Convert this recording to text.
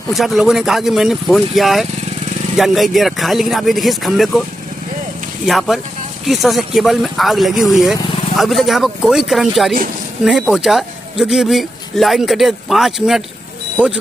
पूछा तो लोगों ने कहा कि मैंने फ़ोन किया है, जानकारी दे रखा है। लेकिन आप ये देखिए इस खंभे को यहाँ पर किस तरह से केबल में आग लगी हुई है। अभी तक यहाँ पर कोई कर्मचारी नहीं पहुँचा, जो कि अभी लाइन कटे 5 मिनट हो चुके।